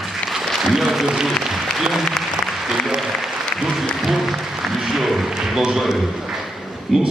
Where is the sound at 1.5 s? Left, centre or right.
Centre.